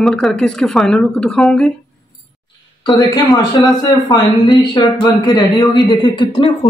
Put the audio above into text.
करके इसकी final look दिखाऊंगी। तो देखिए माशाल्लाह से फाइनली शर्ट बन के रेडी होगी। देखिए कितनी।